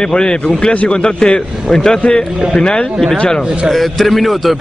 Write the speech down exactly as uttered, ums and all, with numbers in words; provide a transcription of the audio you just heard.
Un clásico, entraste, entraste penal y te echaron. Eh, tres minutos.